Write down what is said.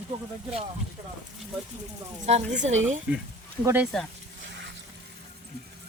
ఇంకొక దగ్గర ఇక్కడ పరిశీలిస్తాము. సార్ తీసాడు ఇంకోటి సార్.